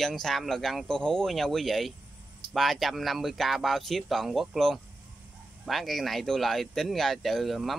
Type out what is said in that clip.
Dân Sam là găng tô hú nha quý vị. 350k bao ship toàn quốc luôn. Bán cây này tôi lại tính ra trừ mắm.